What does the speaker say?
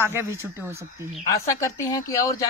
आगे भी छुट्टी हो सकती है। आशा करते हैं कि और।